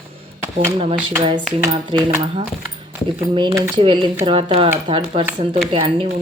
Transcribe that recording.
ఓం నమ శివాయ, శ్రీ మాత్రే నమః. ఇప్పుడు మీ నుంచి వెళ్ళిన తర్వాత థర్డ్ పర్సన్ తోటి అన్నీ.